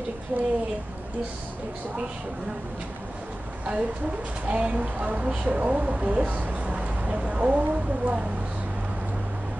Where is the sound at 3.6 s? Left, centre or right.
Right.